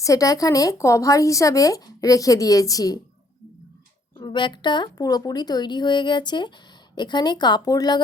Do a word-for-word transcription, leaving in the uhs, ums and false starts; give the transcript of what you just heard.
সেটা এখানে কভার হিসাবে রেখে দিয়েছি। ব্যাগটা পুরোপুরি তৈরি হয়ে গেছে। এখানে কাপড় লাগা।